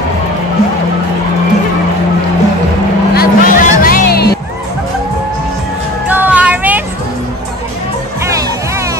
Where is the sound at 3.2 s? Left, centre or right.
Left.